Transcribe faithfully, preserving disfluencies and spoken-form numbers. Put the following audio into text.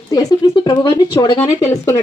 యేసుక్రీస్తు ప్రభువారిని చూడగానే తెలుసుకున్నాడు.